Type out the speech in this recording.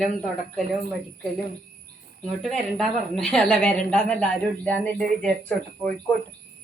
തുടക്കലും വടിക്കലും. ഇങ്ങോട്ട് വരണ്ട പറഞ്ഞ, അല്ല വരണ്ടെന്നല്ല, ആരും ഇല്ലാന്നില്ല വിചാരിച്ചോട്ട് പോയിക്കോട്ടെ.